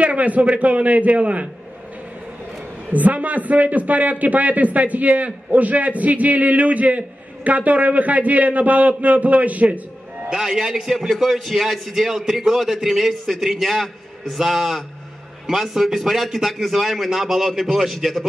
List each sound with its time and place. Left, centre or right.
0.0 s a man's voice: right
2.9 s a man's voice: right
10.3 s a man's voice: centre